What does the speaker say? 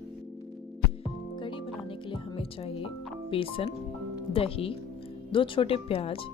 कढ़ी बनाने के लिए हमें चाहिए बेसन, दही, 2 छोटे प्याज।